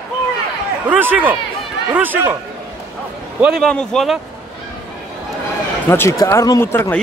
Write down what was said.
Руши го! Руши го! Оди ваму вода. Значи, арно му тргна.